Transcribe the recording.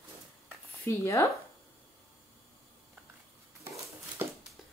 4.